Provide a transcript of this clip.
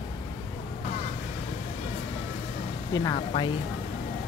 Tinapay.